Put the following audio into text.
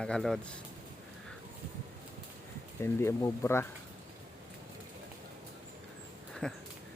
Kalods. Hindi umubra.